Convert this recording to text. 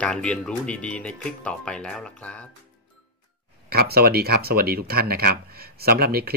การเรียนรู้ดีๆในคลิปต่อไปแล้วล่ะครับ ครับสวัสดีครับสวัสดีทุกท่านนะครับสำหรับในคลิป